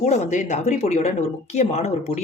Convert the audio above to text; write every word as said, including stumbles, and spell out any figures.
கூட வந்து இந்த அவுரி பொடியோட ஒரு முக்கியமான ஒரு பொடி.